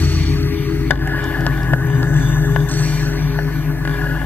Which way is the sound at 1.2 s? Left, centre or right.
Left.